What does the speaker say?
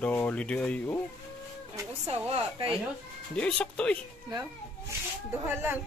Dali di ay oh. Ang usawa kay Di ay sakto eh. No? Duha lang.